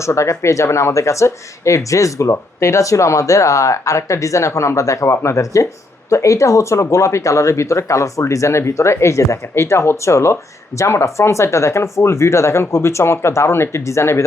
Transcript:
টাকা পেয়ে যাবেন আমাদের কাছে এই ড্রেসগুলো। তো এটা ছিল আমাদের আরেকটা ডিজাইন, এখন আমরা দেখাবো আপনাদেরকে। তো এইটা হচ্ছে হলো গোলাপি কালারের ভিতরে, কালারফুল ডিজাইনের ভিতরে। এই যে দেখেন, এইটা হচ্ছে হলো জামাটা, ফ্রন্ট সাইডটা দেখেন, ফুল ভিউটা দেখেন, খুবই চমৎকার দারুণ একটি ডিজাইনের ভিতরে।